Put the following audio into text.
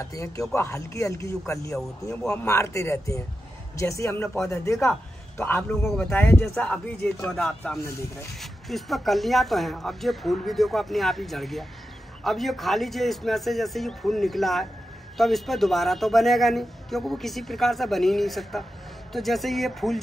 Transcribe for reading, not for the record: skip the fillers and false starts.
हैं, क्योंकि हल्की हल्की जो कलियाँ होती हैं वो हम मारते रहते हैं। जैसे ही हमने पौधा देखा तो आप लोगों को बताया, जैसा अभी ये पौधा आप सामने देख रहे हैं तो इस पर कलियाँ तो हैं, अब ये फूल भी देखो अपने आप ही झड़ गया। अब ये खाली जो इसमें से जैसे ये फूल निकला है तो अब इस पर दोबारा तो बनेगा नहीं, क्योंकि वो किसी प्रकार से बन ही नहीं सकता। तो जैसे ये फूल।